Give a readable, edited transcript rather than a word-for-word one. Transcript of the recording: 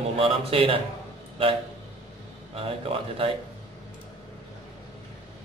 1M5C này. Đây. Đấy, các bạn sẽ thấy.